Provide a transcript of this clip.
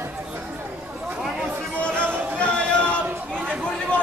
Ajmo Simona do kraja!